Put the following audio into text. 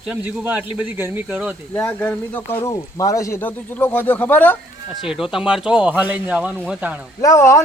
કેમ જીગુબા, આટલી બધી ગરમી કરો હતી? લે, આ ગરમી તો કરું. મારો શેઠો તું કેટલો ખોદ્યો ખબર હે? આ શેઢો તમારે ચો ઓહા લઈને જવાનું હોય તાણો. લે ઓહો.